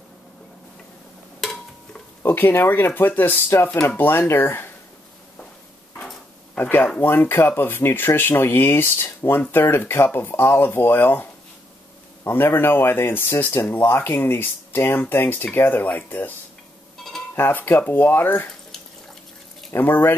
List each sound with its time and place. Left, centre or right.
2.2 s speech: left
6.5 s speech: centre
12.3 s speech: left
17.4 s speech: left
19.7 s speech: left